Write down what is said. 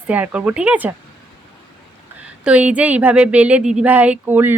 Share করব, ঠিক আছে? তো এই যে এইভাবে বেলে দিদিভাই করলো।